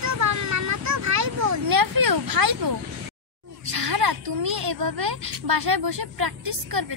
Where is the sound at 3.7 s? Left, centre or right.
Right.